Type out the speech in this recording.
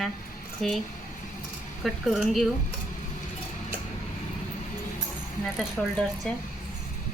हे कट करून घेऊ. आणि आता शोल्डरच्या.